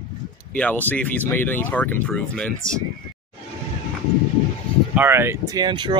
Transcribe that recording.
Yeah, we'll see if he's made any park improvements. Alright, Tantrall